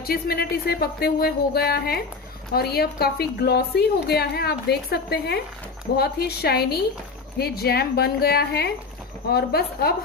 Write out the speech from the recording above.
25 minute इसे पकते हुए हो गया है और ये अब काफी ग्लॉसी हो गया है। आप देख सकते हैं बहुत ही शाइनी ये जैम बन गया है। और बस अब